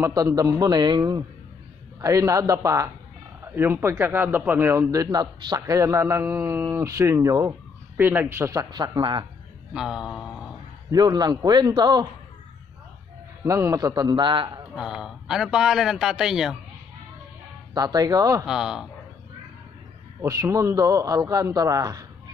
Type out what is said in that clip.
Matandang Buning ay nadapa. Yung pagkakadapa ngayon, din nasakyan na ng sinyo, pinagsasaksak na. Yun ang kwento ng matatanda. Ano pangalan ng tatay niyo? Tatay ko, Osmundo Alcantara.